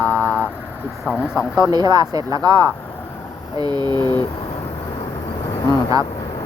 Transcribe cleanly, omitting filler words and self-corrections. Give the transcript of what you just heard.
อีกสองต้นนี้ใช่ป่ะเสร็จแล้วก็ ไอ ครับ